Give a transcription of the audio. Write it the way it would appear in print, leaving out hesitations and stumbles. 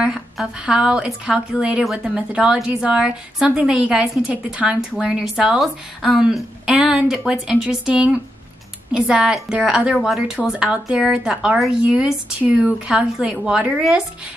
Of how it's calculated, what the methodologies are, something that you guys can take the time to learn yourselves. And what's interesting is that there are other water tools out there that are used to calculate water risk.